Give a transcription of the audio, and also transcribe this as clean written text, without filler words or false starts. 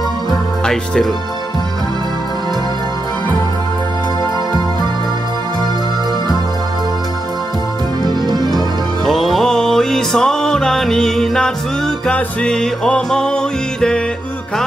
愛してる。遠い空に懐かしい思い出浮か。